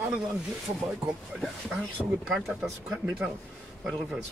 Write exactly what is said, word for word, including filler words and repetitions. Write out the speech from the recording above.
So an dir vorbeikommt, weil der Arsch so geparkt hat, dass du keinen Meter weiter rückwärts.